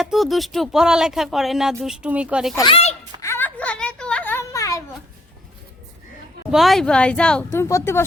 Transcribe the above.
এত দুষ্টু, পড়ালেখা করে না, দুষ্টুমি করে খালি। বাই বাই, যাও তুমি পড়তে বসো।